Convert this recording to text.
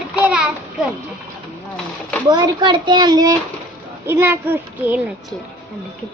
రాసుకుంటా. బోర్ కొడితే అందుకే ఇది నాకు స్కేల్ నచ్చింది, అందుకే.